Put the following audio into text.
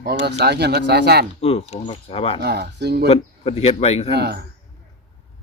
ของรักษาเฮียนรักษาซ่าน เออของรักษาบ้าน ซึ่งบ่ เพิ่นสิเฮ็ดไว้จังซั่น